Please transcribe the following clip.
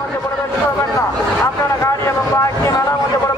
প্রবেশ করবেন না। আপনারা গাড়ি এবং বাইক নিয়ে মেলার মধ্যে।